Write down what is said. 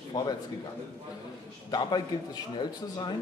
Vorwärts gegangen. Dabei gilt es, schnell zu sein.